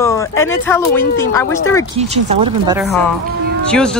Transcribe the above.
And it's Halloween themed. I wish there were keychains. That would have been better, huh? She was just